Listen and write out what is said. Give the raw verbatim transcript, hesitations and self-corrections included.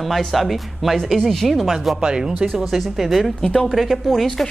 Mais, sabe, mais exigindo mais do aparelho. Não sei se vocês entenderam. Então eu creio que é por isso que a